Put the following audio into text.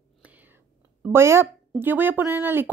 Yo voy a poner en la licuadora.